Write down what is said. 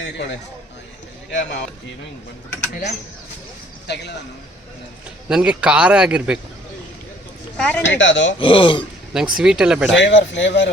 ನನಗೆ ಖಾರ ಆಗಿರ್ಬೇಕು. ಸ್ವೀಟ್ ಅದು. ನಂಗೆ ಸ್ವೀಟ್ ಎಲ್ಲ ಬೇಡ. ಫ್ಲೇವರ್.